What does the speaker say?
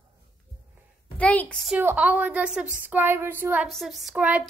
Thanks to all of the subscribers who have subscribed.